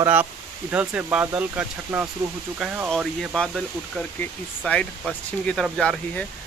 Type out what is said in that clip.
और आप इधर से बादल का छटना शुरू हो चुका है और ये बादल उठ कर के इस साइड पश्चिम की तरफ जा रही है।